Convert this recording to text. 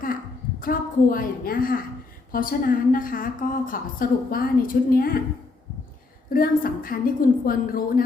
อะครอบครัวอย่างเงี้ยค่ะ เพราะฉะนั้นนะคะก็ขอสรุปว่าในชุดเนี้ย เรื่องสำคัญที่คุณควรรู้นะ